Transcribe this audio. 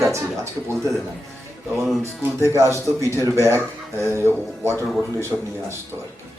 আছে, আজকে বলতে দে না। তখন স্কুল থেকে আসতো, পিঠের bag, water bottle এসব নিয়ে আসতো আর কি।